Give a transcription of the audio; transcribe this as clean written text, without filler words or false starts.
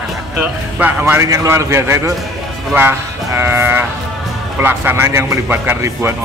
Pak, kemarin yang luar biasa itu setelah pelaksanaan yang melibatkan ribuan.